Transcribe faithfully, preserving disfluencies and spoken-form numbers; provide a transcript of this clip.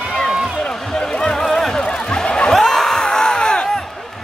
見てろ見てろ見てろ。